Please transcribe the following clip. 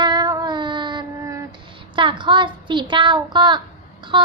จากข้อ 49 ก็ข้อ